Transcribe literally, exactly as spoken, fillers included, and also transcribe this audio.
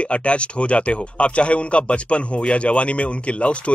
Attached हो जाते हो। आप चाहे उनका बचपन हो या जवानी में उनकी लव स्टोरी।